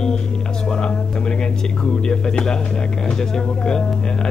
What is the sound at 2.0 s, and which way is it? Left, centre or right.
A man's voice, centre.